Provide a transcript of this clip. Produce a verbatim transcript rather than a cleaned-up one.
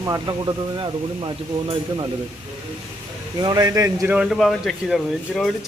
മാറ്റുന്ന കൂട്ടത്തിൽ തന്നെ അതുകൂടി മാറ്റി പോകുന്നതായിരിക്കും നല്ലത്. ഇത് നമ്മുടെ അതിന്റെ എഞ്ചിൻ ഓയിലിന്റെ ഭാഗം ചെക്ക് ചെയ്തായിരുന്നു. Engine oil.